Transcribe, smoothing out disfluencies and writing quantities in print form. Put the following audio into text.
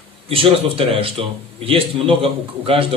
Еще раз повторяю, что есть много у каждого.